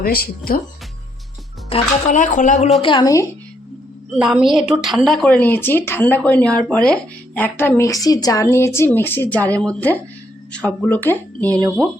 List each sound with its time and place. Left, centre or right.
0.0 s speech: left
1.7 s speech: left
2.8 s speech: centre
4.2 s a woman's voice: centre
11.4 s speech: centre